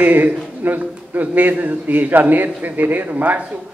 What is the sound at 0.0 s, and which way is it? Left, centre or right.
A man's voice, right.